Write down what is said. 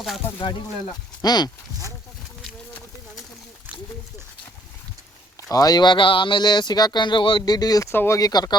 ಹಾಕೋದು ಗಾಡಿಗಳೆಲ್ಲ. ಇವಾಗ ಆಮೇಲೆ ಸಿಗಾಕೊಂಡ್ರೆ ಹೋಗಿ ಡಿಡಿ ಹಿಲ್ಸ್ ಹೋಗಿ ಕರ್ಕ.